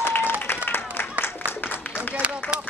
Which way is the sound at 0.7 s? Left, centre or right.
Left.